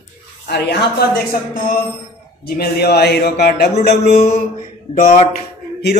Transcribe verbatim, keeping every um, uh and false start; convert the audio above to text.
और यहाँ पर देख सकते हो जीमेल दिया हुआ है हीरो का W W dot hero.